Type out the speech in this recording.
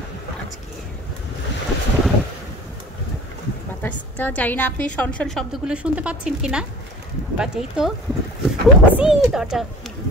আজকে বাতাসটা জানি না আপনি শনশন শব্দগুলো শুনতে পাচ্ছেন কিনা, বাট এই তো দরজা।